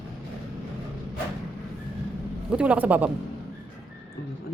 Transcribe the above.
Buti wala ka sa baba mo. Ano?